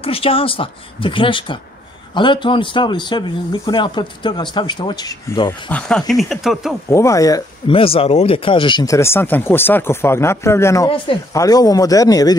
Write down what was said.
Kršćanstva, to je greška. Ali eto, oni stavili sebi, niko nema protiv toga, stavi što hoćeš. Dobro. Ali nije to to. Ova je mezar ovdje, kažeš, interesantan, ko sarkofag napravljeno, Jeste. Ali ovo modernije, vidi.